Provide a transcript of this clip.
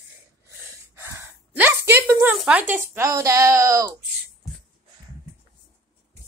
Let's get and find these photos.